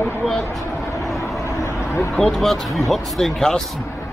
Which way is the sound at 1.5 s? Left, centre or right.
Left.